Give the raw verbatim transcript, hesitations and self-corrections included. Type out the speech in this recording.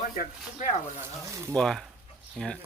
มาจากชุมแพหมดแล้วเนาะ บ่ เนี่ย